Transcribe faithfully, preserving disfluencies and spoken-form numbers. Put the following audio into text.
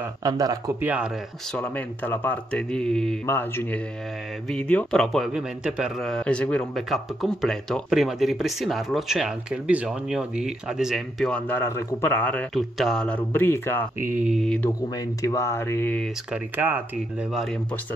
andare a copiare solamente la parte di immagini e video, però poi ovviamente per eseguire un backup completo, prima di ripristinarlo, c'è anche il bisogno di, ad esempio, andare a recuperare tutta la rubrica, i documenti vari scaricati, le varie impostazioni.